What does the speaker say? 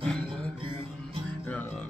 I love you, and I love.